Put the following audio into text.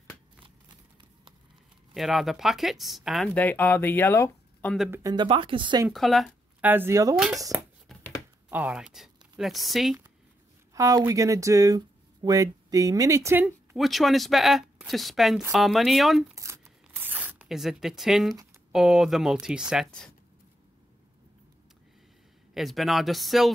Here are the packets, and they are the yellow on the in the back is same color as the other ones. All right, let's see how we're gonna do with the mini tin. Which one is better to spend our money on? Is it the tin or the multi-set? Here's Bernardo Silva.